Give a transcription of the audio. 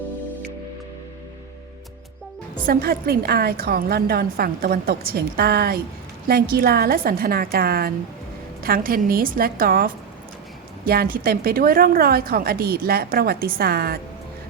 สัมผัสกลิ่นอายของลอนดอนฝั่งตะวันตกเฉียงใต้ แหล่งกีฬาและสันทนาการ ทั้งเทนนิสและกอล์ฟ ย่านที่เต็มไปด้วยร่องรอยของอดีตและประวัติศาสตร์